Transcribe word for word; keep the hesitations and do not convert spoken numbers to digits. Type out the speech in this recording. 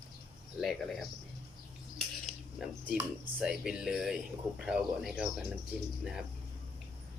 แรกอะไรครับ น้ำจิ้มใส่ไปเลยคลุกเคล้าก่อนให้เข้ากันน้ำจิ้มนะครับ